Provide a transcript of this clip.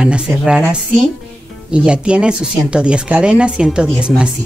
Van a cerrar así y ya tienen sus 110 cadenas, 110 más.